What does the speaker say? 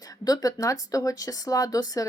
До 15 числа, до середи.